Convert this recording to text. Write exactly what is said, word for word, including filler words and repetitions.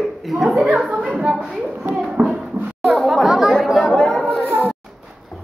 Seryoso, may drama.